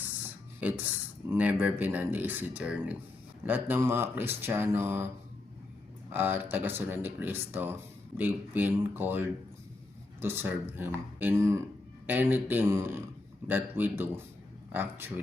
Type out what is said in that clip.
It's never been an easy journey. Lahat ng mga Kristiyano at tagasunod ni Kristo, they've been called to serve Him in anything that we do, actually.